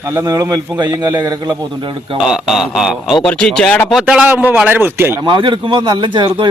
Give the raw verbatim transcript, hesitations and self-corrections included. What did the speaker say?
നല്ല നീളം വലുപ്പം കയ്യും കാലും എകരൊക്കെയുള്ള പോത്തുണ്ടികൾ എടുക്കാം. ആ ആ ആ ഓ, കുറച്ച് ചേടപ്പോത്തളാകുമ്പോ വളരെ വൃത്തിയായി. പരമാവധി എടുക്കുമ്പോൾ നല്ല ചേർത്ത്.